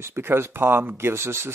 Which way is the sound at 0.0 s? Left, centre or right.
Right.